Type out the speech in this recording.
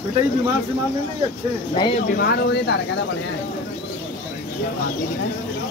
बेटा ये बीमार से मार लेना, ये अच्छे हैं। नहीं बीमार हो रहे तारा कहता बढ़िया है।